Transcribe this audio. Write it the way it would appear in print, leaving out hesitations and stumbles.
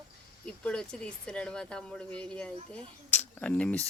ఇప్పుడు వచ్చి తీస్తున్నాడు మా తమ్ముడు వీడియో అయితే. అన్నీ మిస్.